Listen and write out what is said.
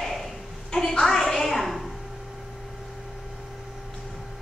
And it's I am.